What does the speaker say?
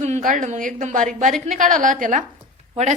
काढलं मग एकदम बारीक बारीक नाही काढायला त्याला वड्या.